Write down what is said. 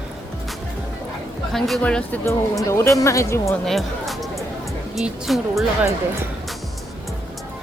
감기 걸렸을 때도 오고 근데 오랜만에 지금 오네요. 2층으로 올라가야 돼요.